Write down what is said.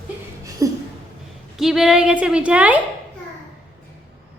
কি বেরোয় গেছে মিঠাই?